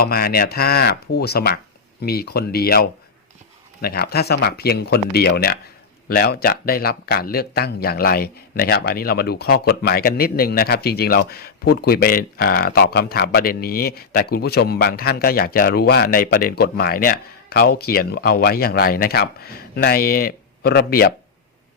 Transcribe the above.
มาเนี่ยถ้าผู้สมัครมีคนเดียว นะครับ ถ้าสมัครเพียงคนเดียวเนี่ย แล้วจะได้รับการเลือกตั้งอย่างไรนะครับ อันนี้เรามาดูข้อกฎหมายกันนิดนึงนะครับ จริงๆเราพูดคุยไปตอบคำถามประเด็นนี้ แต่คุณผู้ชมบางท่านก็อยากจะรู้ว่าในประเด็นกฎหมายเนี่ยเขาเขียนเอาไว้อย่างไรนะครับ ใน ระเบียบ